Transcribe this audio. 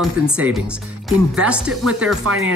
In savings, invest it with their financial.